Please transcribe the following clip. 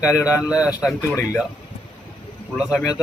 ഇടാനുള്ള സ്ട്രെങ്ത് ഇവിടെ ഇല്ല. ഉള്ള സമയത്ത്.